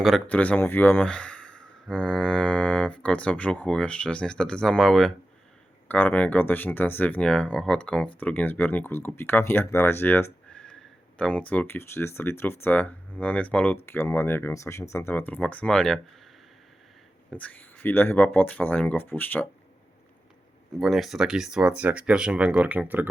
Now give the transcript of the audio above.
Węgorek, który zamówiłem w kolcobrzuchu, jeszcze jest niestety za mały. Karmię go dość intensywnie ochotką w drugim zbiorniku z gupikami, jak na razie jest. Tam u córki w 30-litrówce. No on jest malutki, on ma, nie wiem, z 8 cm maksymalnie. Więc chwilę chyba potrwa, zanim go wpuszczę. Bo nie chcę takiej sytuacji jak z pierwszym węgorkiem, którego